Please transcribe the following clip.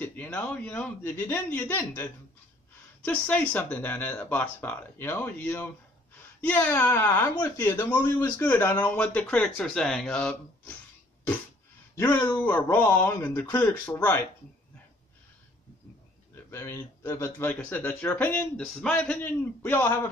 it, you know, if you didn't, you didn't. Just say something down in the box about it, you know. Yeah, I'm with you. The movie was good. I don't know what the critics are saying. You are wrong and the critics were right. I mean, but like I said, that's your opinion. This is my opinion. We all have